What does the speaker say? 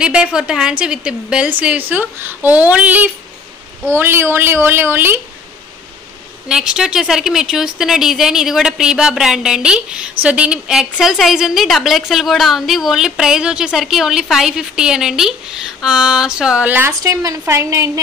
3/4 hands with bell sleeves, only only only only only. Next వచ్చేసరికి మీరు చూస్తున్న design ఇది కూడా ప్రీబా బ్రాండ్ అండి. సో దీని XL size ఉంది, XXL కూడా ఉంది. ఓన్లీ ప్రైస్ వచ్చేసరికి ఓన్లీ 550 అనండి. So last time మనం 599.